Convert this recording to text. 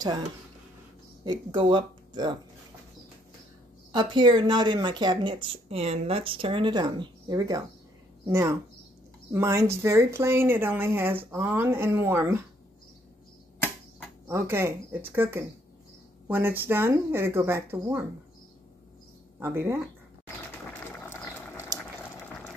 It go up here, not in my cabinets, and let's turn it on. Here we go. Now, mine's very plain. It only has on and warm. Okay, it's cooking. When it's done, it'll go back to warm. I'll be back.